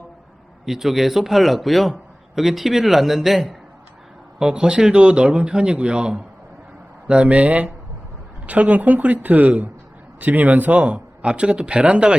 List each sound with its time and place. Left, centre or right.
0.6 s a man's voice: centre